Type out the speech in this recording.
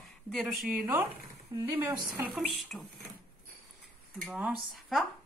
ديروا شي لون اللي ما يوسخ لكمش الثوب. Bon الصحفه.